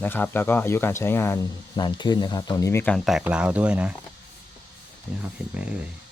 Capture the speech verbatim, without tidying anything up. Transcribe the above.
นะครับ แล้วก็อายุการใช้งานนานขึ้นนะครับ ตรงนี้มีการแตกร้าวด้วยนะ นี่ครับเห็นไหมเอ่ย